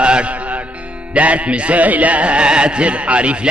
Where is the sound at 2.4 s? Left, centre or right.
Right.